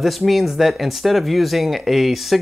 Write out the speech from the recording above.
This means that instead of using a